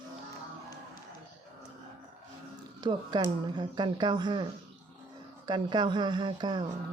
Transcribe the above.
ตัวกันนะคะ กัน95กัน9559